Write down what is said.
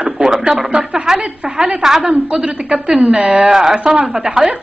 الكورة. طب في حاله عدم قدره الكابتن عصام عبد الفتاح، حضرتك.